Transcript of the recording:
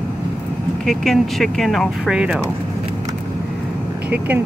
Kickin' Chicken Alfredo. Kickin'